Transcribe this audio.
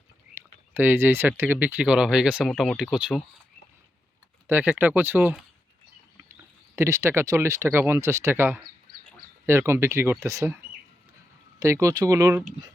তো এই যে এই সাইড থেকে বিক্রি করা হয়ে গেছে মোটামুটি কচু। তো এক একটা কচু 30 টাকা, 40 টাকা, 50 টাকা এরকম বিক্রি করতেছে। তো এই কচুগুলোর